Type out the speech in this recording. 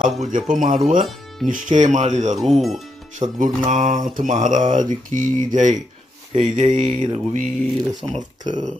ಹಾಗೂ ಜಪ ಮಾಡುವ ನಿಶ್ಚಯ ಮಾಡಿದರು. ಸದ್ಗುರುನಾಥ ಮಹಾರಾಜ್ ಕಿ ಜೈ. ಜೈ ಜೈ ರಘುವೀರ ಸಮರ್ಥ.